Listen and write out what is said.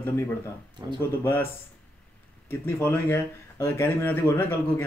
मतलब नहीं पड़ता। उनको तो बस कितनी फॉलोइंग है। अगर कैरी मिनाटी बोल ना कल को कि।